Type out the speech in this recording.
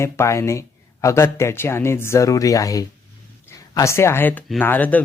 पाळणे अगत्याचे आणि जरुरी आहे. असे आहेत नारद.